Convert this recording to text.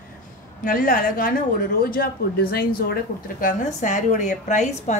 நல்ல அழகான ஒரு ரோஜா பூ டிசைன்ஸோடு கொடுத்துருக்காங்க. சாரியோடைய ப்ரைஸ்.